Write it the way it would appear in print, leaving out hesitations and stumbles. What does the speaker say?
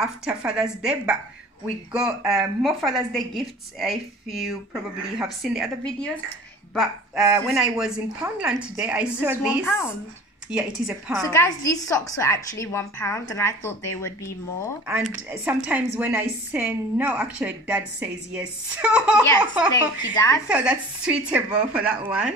After Father's Day, but we got more Father's Day gifts. If you probably have seen the other videos. But when I was in Poundland today, I saw this. £1. Yeah, it is a pound. So guys, these socks were actually £1, and I thought they would be more. And sometimes when I say no, actually Dad says yes. Yes, thank you, Dad. So that's suitable for that one.